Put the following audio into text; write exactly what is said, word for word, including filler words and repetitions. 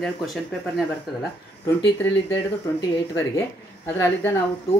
Question ಪೇಪರ್ನೇ ಬರ್ತದಲ್ಲ, twenty ತ್ರೀಲಿದ್ದ ಹಿಡಿದು twenty ಏಯ್ಟ್ವರೆಗೆ ಅದರಲ್ಲಿದ್ದ ನಾವು ಟೂ.